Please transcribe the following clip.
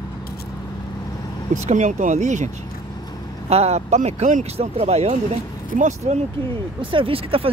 Os caminhões estão ali, gente. A mecânica estão trabalhando, né? E mostrando que o serviço que está fazendo.